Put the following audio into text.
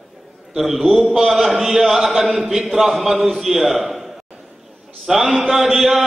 Terlupalah dia akan fitrah manusia. Sangka dia.